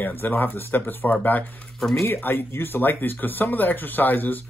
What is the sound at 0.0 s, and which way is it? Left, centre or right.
Speech, left.